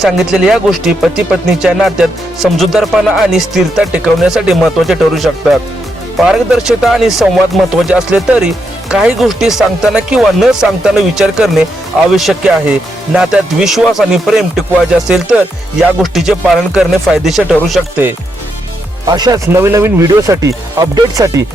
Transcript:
सांगितलेल्या या गोष्टी पती पत्नीच्या नात्यात समजूतदारपणा आणि स्थिरता टिकवण्यासाठी महत्त्वाचे ठरू शकतात. पारदर्शकता आणि संवाद महत्त्वाचे असले तरी काही गोष्टी सांगताना किंवा न सांगताना विचार करणे आवश्यक आहे. नात्यात विश्वास आणि प्रेम टिकवायचे असेल तर या गोष्टीचे पालन करणे फायदेशीर ठरू शकते. अशाच नवीन नवीन व्हिडिओसाठी, अपडेटसाठी.